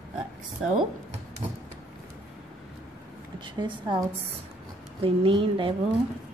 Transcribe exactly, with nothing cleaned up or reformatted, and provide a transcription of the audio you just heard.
Like so. I trace out the knee level.